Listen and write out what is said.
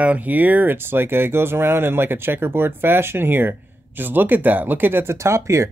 Here, it's like it goes around in like a checkerboard fashion here. Just look at that. Look at the top here.